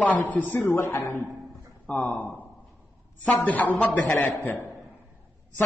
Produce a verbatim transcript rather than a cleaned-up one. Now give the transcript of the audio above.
Fi siri walcalaaniya, saddexa ummadda halaagta.